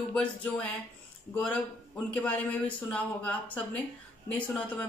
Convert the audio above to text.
YouTubers जो हैं गौरव, उनके बारे में भी सुना होगा आप सबने, नहीं सुना तो मैं।